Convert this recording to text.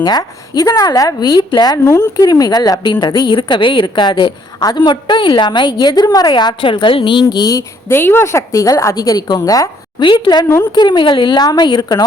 இதனால வீட்டில் நுண்கிருமிகள் அப்படின்றது இருக்கவே இருக்காது. அது மட்டும் இல்லாமல் எதிர்மறை ஆற்றல்கள் நீங்கி தெய்வ சக்திகள் அதிகரிக்குங்க. வீட்டில் நுண்கிருமிகள் இல்லாமல் இருக்கணும்.